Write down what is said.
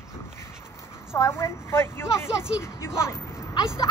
So I win, but you Yes, you call me.